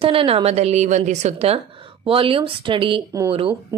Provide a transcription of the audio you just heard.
ನಾಮದಲ್ಲಿ ವಂದಿಸುತ್ತಾ volume study 3.